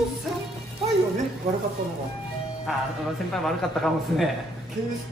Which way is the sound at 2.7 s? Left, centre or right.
Centre.